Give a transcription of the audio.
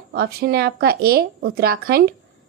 option है आपका ए उत्तराखंड,